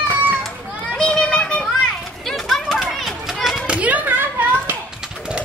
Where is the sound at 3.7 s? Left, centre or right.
Right.